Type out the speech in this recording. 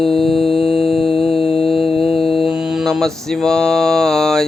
ఓం నమః శివాయ.